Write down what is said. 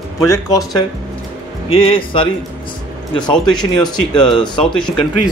Project cost है। ये सारी जो South Asian countries.